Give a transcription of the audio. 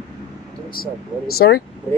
Sorry?